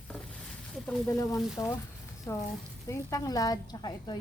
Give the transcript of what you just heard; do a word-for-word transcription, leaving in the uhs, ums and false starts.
Itong dalawang to. So, ito yung tanglad, tsaka ito.